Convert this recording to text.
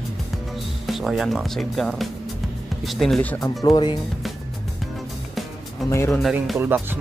So ayan mga sidecar, stainless ang flooring. Mayroon na ring toolbox.